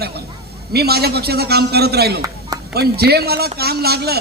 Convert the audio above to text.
नाही मला. मी माझ्या पक्षाचं काम करत राहिलो, पण जे मला काम लागलं.